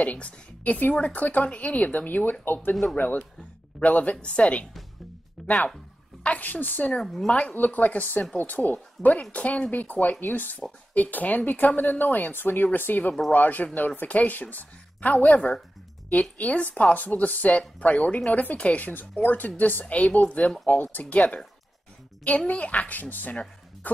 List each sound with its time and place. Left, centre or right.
0.0 s speech: left
3.0 s a woman's voice: left
6.2 s a woman's voice: left
7.0 s a woman's voice: centre
7.5 s a woman's voice: left
9.0 s a woman's voice: centre
9.3 s a woman's voice: left
22.5 s a woman's voice: left